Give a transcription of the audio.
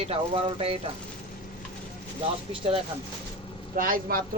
এটা ওভারঅলটা, এটা ব্লাউজ পিসটা দেখান। প্রাইস মাত্র।